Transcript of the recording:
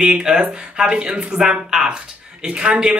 Weg ist, habe ich insgesamt 8. Ich kann